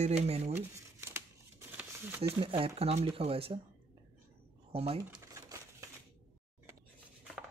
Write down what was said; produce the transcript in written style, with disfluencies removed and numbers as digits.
रही manual. Sir इसमें app का नाम लिखा हुआ है सर, होमाई।